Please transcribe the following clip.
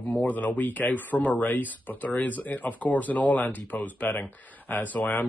More than a week out from a race, but there is, of course, in all antepost betting. So I am